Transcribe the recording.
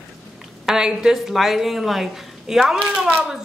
And like this lighting, like y'all wanna know why I was